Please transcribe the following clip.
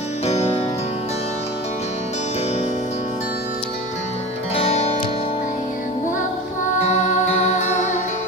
I am a part.